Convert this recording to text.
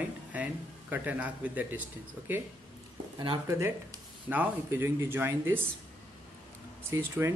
And cut an arc with the distance. Okay, and after that, now you are going to join this. See student.